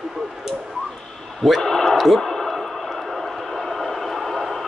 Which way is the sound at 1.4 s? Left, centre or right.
Centre.